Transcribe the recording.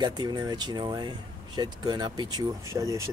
Negatívne väčšinou, hej. Všetko je na piču, všade.